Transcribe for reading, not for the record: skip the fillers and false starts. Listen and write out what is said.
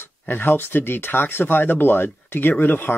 and helps to detoxify the blood to get rid of harmful